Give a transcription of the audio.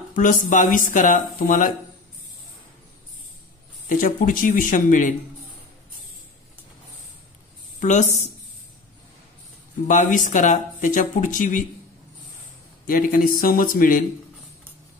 Plus 22 करा, तुम्हाला त्याच्या पुढची विषम मिळेल. प्लस 22 करा, त्याच्या पुढची या ठिकाणी समच मिळेल.